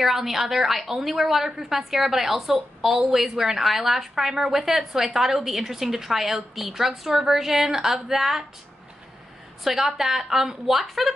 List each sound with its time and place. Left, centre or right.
0.0 s a woman's voice: centre
9.7 s a woman's voice: centre